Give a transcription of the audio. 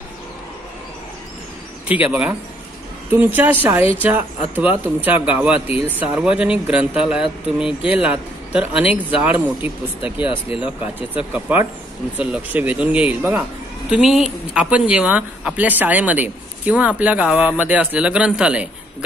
ठीक आहे, बघा, तुमच्या शाळेच्या अथवा तुमच्या गावातील सार्वजनिक ग्रंथालयात तुम्ही गेलात तर अनेक जाड मोठी पुस्तके असलेलं काचेचं कपाट तुमचं लक्ष वेधून घेईल. बघा, आपण जेव्हा आपल्या शाळेमध्ये किंवा आपल्या गावामध्ये असलेलं ग्रंथालय.